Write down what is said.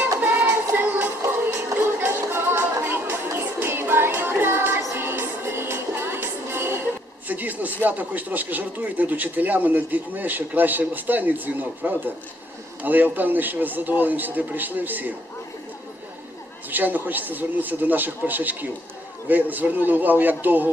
Весело пойду до школи і співаю радісні пісні. Це дійсно свято, хоч трошки жартують над учителями, над дітьми, що краще останній дзвінок, правда? Але я впевнений, що ви з задоволенням сюди прийшли всі. Звичайно, хочеться звернутися до наших першачків. Ви звернули увагу, як довго.